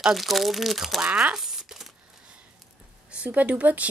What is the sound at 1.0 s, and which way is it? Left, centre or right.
Speech, right.